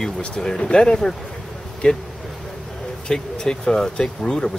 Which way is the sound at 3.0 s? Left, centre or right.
Centre.